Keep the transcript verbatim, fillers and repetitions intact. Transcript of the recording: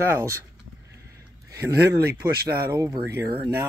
Tiles. Literally pushed that over here. Now.